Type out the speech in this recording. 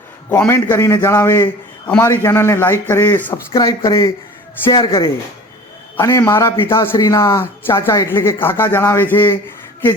Comment કરીને જણાવે. અમારી ચેનલને લાઈક કરે, સબસ્ક્રાઈબ કરે, શેર કરે. અને મારા પિતાશ્રીના ચાચા એટલે કે કાકા જણાવે છે કે.